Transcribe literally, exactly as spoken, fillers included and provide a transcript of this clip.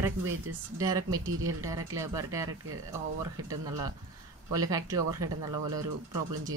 Direct wages, direct material, direct labour, direct overhead എന്നുള്ള പോലെ, factory over head എന്നുള്ള പോലെ ഒരു പ്രോബ്ലം.